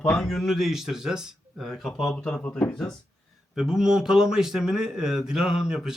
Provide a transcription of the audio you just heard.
Kapağın yönünü değiştireceğiz. Kapağı bu tarafa takacağız. Ve bu montalama işlemini Dilan Hanım yapacak.